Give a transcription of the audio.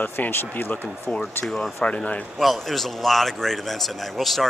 Fans should be looking forward to on Friday night? Well, there's a lot of great events at night. We'll start.